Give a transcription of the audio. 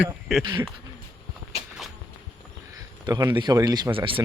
তখন দেখি আবার ইলিশ মাছ আসছে।